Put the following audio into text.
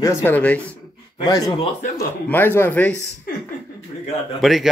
Meus parabéns. Pra quem gosta é bom. Mais uma vez. Obrigado. Obrigado.